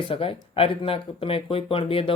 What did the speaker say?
શકાય. આ રીતના તમે કોઈ પણ બે દવા.